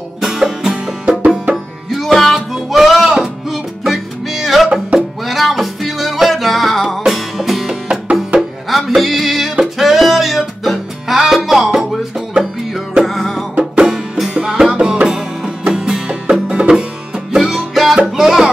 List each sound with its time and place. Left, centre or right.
0.2 s music: centre
1.0 s music: right
1.9 s music: centre
3.1 s music: centre
3.5 s music: centre
7.9 s music: right
8.4 s music: centre
13.0 s music: centre
13.8 s music: centre